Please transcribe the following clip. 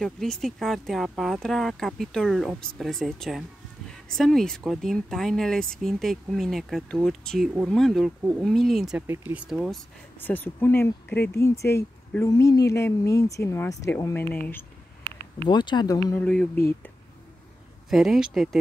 Cristi, cartea a patra, capitolul 18. Să nu iscodim tainele Sfintei Cuminecături, ci, urmându-L cu umilință pe Hristos, să supunem credinței luminile minții noastre omenești. Vocea Domnului iubit. Ferește-te,